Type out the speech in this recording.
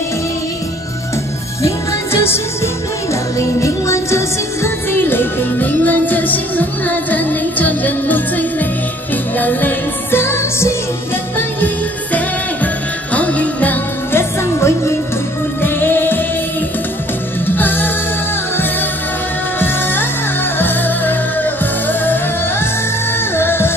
命運就算顛沛流離，命運就算曲折離奇，命運就算恐嚇着你，做人無趣味，別流離，心酸更不應捨棄。我願能一生永遠陪伴你。